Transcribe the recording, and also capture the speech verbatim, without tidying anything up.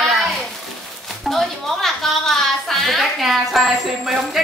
Tôi chỉ muốn là con uh, Tôi check nha, sai Simmy không check.